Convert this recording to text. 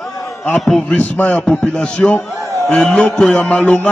Appauvrissement ya population, eloko ya malonga.